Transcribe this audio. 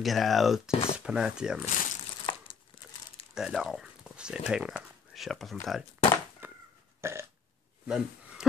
Gratis på nätet igen. Eller ja, kostar ju pengar. Köpa sånt här. Men.